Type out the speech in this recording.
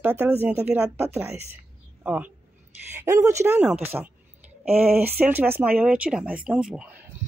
Pétalazinhas tá virado pra trás, ó. Eu não vou tirar não, pessoal. É, se ele tivesse maior, eu ia tirar, mas não vou.